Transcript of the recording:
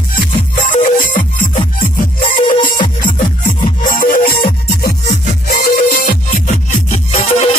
(no speech)